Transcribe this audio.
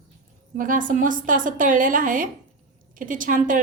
बघा, असं मस्त असं तळलेलं आहे, किती छान तळ.